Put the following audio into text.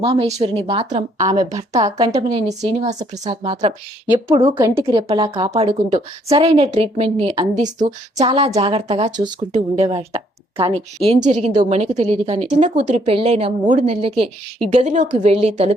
ఉమామహేశ్వరిని మాత్రం ఆమె భర్త కంఠమనేని శ్రీనివాస ప్రసాద్ మాత్రం ఎప్పుడూ కంటికి రెప్పలా కాపాడుకుంటూ సరైన ట్రీట్మెంట్ ని అందిస్తూ చాలా జాగ్రత్తగా చూసుకుంటూ ఉండేవాడట. కానీ ఏం జరిగిందో మనకు తెలియదు. కానీ చిన్న కూతురు పెళ్ళైన 3 నెలలకే ఈ గదిలోకి వెళ్లి తలుపు